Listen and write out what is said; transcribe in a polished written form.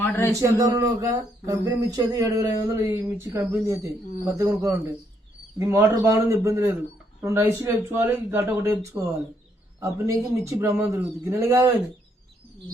మిర్చి ఎంత ఒక కంపెనీ మిర్చి అయితే 7,500. ఈ మిర్చి కంపెనీ అయితే కొత్త కొనుక్కోవాలంటే. ఇది మోటార్ బాగుంది, ఇబ్బంది లేదు. 2 ఐసీలు వేయించుకోవాలి, గట్ట ఒకటి వేయించుకోవాలి. అప్పుడు నీకు మిర్చి బ్రహ్మం తిరుగుతుంది. గిన్నెలు కావాలి.